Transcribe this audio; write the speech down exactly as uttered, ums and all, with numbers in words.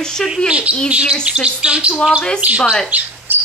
There should be an easier system to all this, but